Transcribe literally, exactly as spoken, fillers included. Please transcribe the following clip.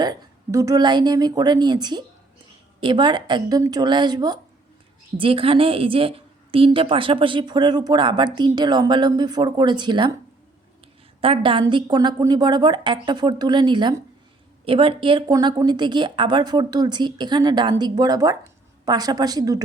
দুটো লাইনে আমি করে নিয়েছি। এবার একদম চলে আসব যেখানে এই যে তিনটে পাশাপাশি ফোরের উপর আবার তিনটে লম্বালম্বি ফোর করেছিলাম, তার ডান দিক কোনাকুনি বরাবর একটা ফোর তুলে নিলাম। এবার এর কোনাকুনিতে গিয়ে আবার ফোর তুলছি, এখানে ডান দিক বরাবর পাশাপাশি দুটো।